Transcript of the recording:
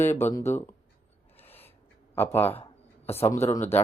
ಬಂದು ಅಪ್ಪ, ಆ ಸಮುದ್ರವನ್ನು.